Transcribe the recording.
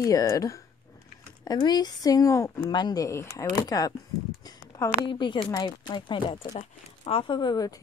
Weird. Every single Monday I wake up, probably because my dad said that, off of a routine.